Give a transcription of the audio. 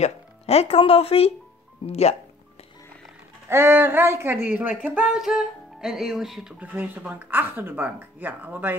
Ja. Hé, Kandalfie? Ja. Rijka die is lekker buiten. En Eeuwen zit op de vensterbank achter de bank. Ja, allebei.